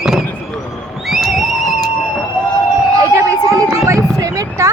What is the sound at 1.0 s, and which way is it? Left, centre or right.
Music, centre.